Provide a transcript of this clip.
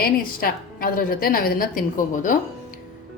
ಏನು ಇಷ್ಟ ಅದ್ರ ಜೊತೆ ನಾವು ಇದನ್ನು ತಿನ್ಕೋಬೋದು.